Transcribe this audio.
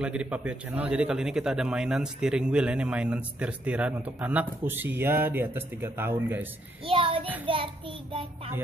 Lagi di Papio Channel. Jadi kali ini kita ada mainan steering wheel ya. Ini mainan setir-setiran untuk anak usia di atas 3 tahun, guys. Iya, udah 3 tahun.